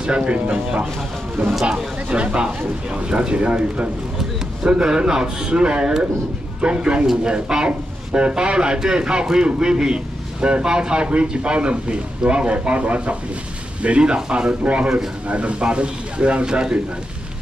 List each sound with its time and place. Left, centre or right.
0.0 s a man's voice: right
2.0 s a man's voice: right